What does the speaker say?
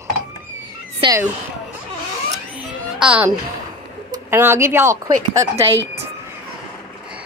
So, and I'll give y'all a quick update.